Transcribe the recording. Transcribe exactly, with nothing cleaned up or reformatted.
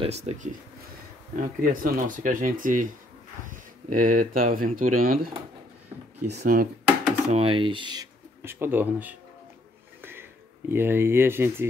Esse daqui é uma criação nossa que a gente é, tá aventurando, que são, que são as, as codornas. E aí a gente